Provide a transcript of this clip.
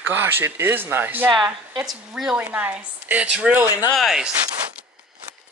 Gosh, it is nice. Yeah, it's really nice. It's really nice.